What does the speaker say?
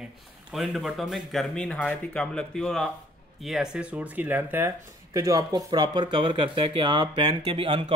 और इन दुपट्टों में गर्मी नहायत ही कम लगती है। और ये ऐसे सूट्स की लेंथ है कि जो आपको प्रॉपर कवर करता है कि आप पहन के भी।